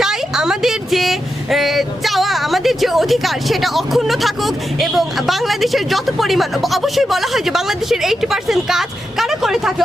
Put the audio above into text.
চাই আমাদের যে চাওয়া, আমাদের যে অধিকার সেটা অক্ষুণ্ণ থাকুক এবং বাংলাদেশের যত পরিমাণ, অবশ্যই বলা হয় যে বাংলাদেশের 80% কাজ কারা করে থাকে?